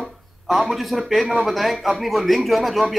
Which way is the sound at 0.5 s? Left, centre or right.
Centre.